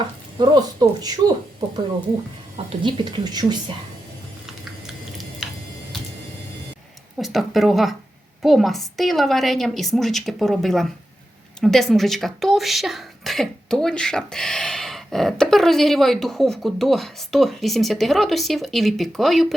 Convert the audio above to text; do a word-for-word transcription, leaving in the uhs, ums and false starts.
Розтовчу по пирогу, а тоді підключуся. Ось так пирога помастила варенням і смужечки поробила. Де смужечка товща, де тоньша. Тепер розігріваю духовку до ста вісімдесяти градусів і випікаю.